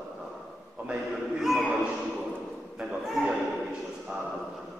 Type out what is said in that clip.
Amelyből ő maga is ivott, meg a fiai és az állatai.